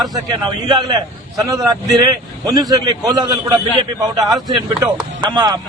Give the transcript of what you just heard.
ಆರಿಸಕ್ಕೆ ನಾವು ಈಗಾಗಲೇ ಸನ್ನದ್ಧರಾಗ್ತೀರಿ. ಮುಂದಿನ ಸಲ ಕೋಲಾರದಲ್ಲಿ ಕೂಡ ಬಿಜೆಪಿ ಬಾವುಟ ಹಾರಿಸ್ತೀರಿ ಅಂದ್ಬಿಟ್ಟು ನಮ್ಮ.